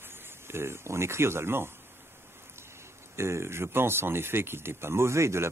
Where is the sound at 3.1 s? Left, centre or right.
Right.